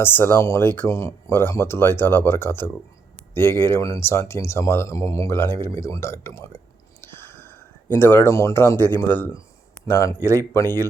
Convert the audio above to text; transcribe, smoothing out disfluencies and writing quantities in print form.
அஸ்ஸலாமு அலைக்கும் வரஹ்மத்துல்லாஹி தஆலா பரக்காத்துஹு. ஏக இறைவனின் சாந்தியின் சமாதானமும் உங்கள் அனைவரும் மீது உண்டாகட்டுமாக. இந்த வருடம் 1ஆம் தேதி முதல் நான் இறைப்பணியில்.